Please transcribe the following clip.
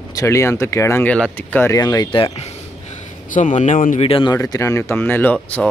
ಚಳಿ ಅಂತೂ ಕೇಳಂಗಿಲ್ಲ, ತಿಕ್ಕ ಹರಿಯಂಗೈತೆ. ಸೊ ಮೊನ್ನೆ ಒಂದು ವೀಡಿಯೋ ನೋಡಿರ್ತೀರ ನೀವು ತಮ್ಮನೇಲೂ. ಸೊ.